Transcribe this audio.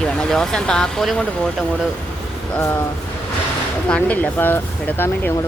വേണം. ജോസൻ താക്കോലും കൊണ്ട് പോയിട്ട് അങ്ങോട്ട് കണ്ടില്ല. അപ്പോൾ എടുക്കാൻ വേണ്ടി അങ്ങോട്ട്.